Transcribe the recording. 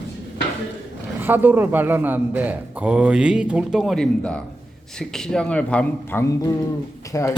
파도를 발라놨는데 거의 돌덩어리입니다. 스키장을 방불케 할.